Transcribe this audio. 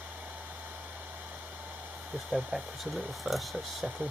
Just go backwards a little first, let's settle.